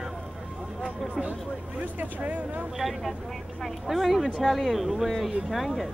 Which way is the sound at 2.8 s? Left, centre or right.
Centre.